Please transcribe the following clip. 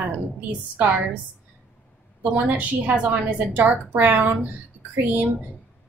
These scarves. The one that she has on is a dark brown cream.